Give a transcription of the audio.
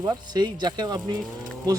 সেই যাকে আপনি।